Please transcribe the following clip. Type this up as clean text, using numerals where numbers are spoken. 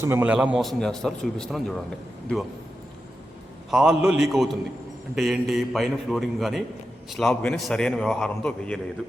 మిమ్మల్ని ఎలా మోసం చేస్తారో చూపిస్తున్నాను చూడండి. ఇదిగో హాల్లో లీక్ అవుతుంది అంటే ఏంటి, పైన ఫ్లోరింగ్ కానీ స్లాబ్ కానీ సరైన వ్యవహారంతో వేయలేదు.